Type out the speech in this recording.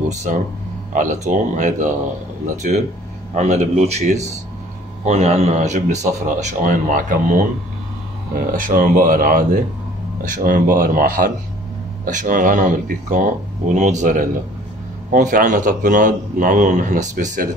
بورسان على توم، هيدا nature. عنا ال blue cheese، هون عنا جبنة صفراء قشقوان مع كمون، قشقوان بقر عادي، قشقوان بقر مع حل، قشقوان غنم ال piquant والموتزاريلا. هون في عنا tapenade نعملهم نحن spécial.